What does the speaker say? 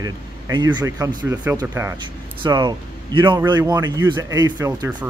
And usually it comes through the filter patch. So you don't really want to use a filter for